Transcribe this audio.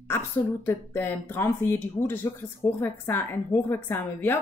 Absoluter Traum für jede Haut. Das ist wirklich ein hochwirksamer.